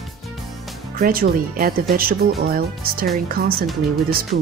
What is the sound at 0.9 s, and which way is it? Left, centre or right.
Speech, right.